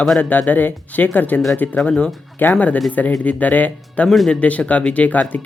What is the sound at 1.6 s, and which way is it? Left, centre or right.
Speech, left.